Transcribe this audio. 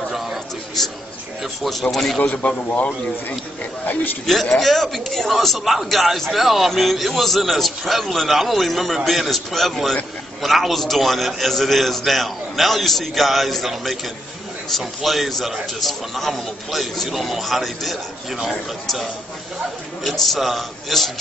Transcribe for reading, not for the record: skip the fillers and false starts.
Ground out there. So they're fortunate. But when he goes above the wall, you think, I used to do that. Yeah, but you know, it's a lot of guys now. I mean, it wasn't as prevalent. I don't remember it being as prevalent when I was doing it as it is now. Now you see guys that are making some plays that are just phenomenal plays. You don't know how they did it, you know, but it's